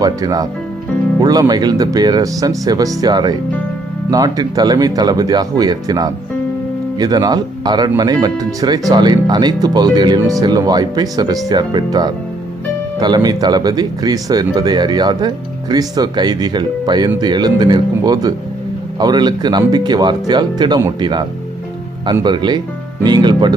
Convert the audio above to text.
காப்பாற்றினார். உள்ள மகிழ்ந்த பேரரசன் செபஸ்தியாரை நாட்டின் தலைமை தளபதியாக உயர்த்தினார். இதனால் அரண்மனை மற்றும் சிறைச்சாலையின் அனைத்து பகுதிகளிலும் செல்லும் வாய்ப்பை செபஸ்தியார் பெற்றார். தலைமை தளபதி கிறிஸ்தவ என்பதை அறியாத கிறிஸ்தவ கைதிகள் பயந்து எழுந்து நிற்கும்போது அவர்களுக்கு நம்பிக்கை வார்த்தையால் திடமூட்டினார். அன்பர்களே, நீங்கள் படும்